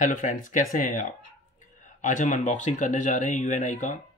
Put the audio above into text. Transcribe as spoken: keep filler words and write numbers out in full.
Hello friends, कैसे हैं आप। आज हम अनबॉक्सिंग करने जा रहे हैं U N I का।